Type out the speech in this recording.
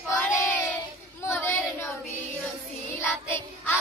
পড়ে মোদের নবী ওসিলাতে।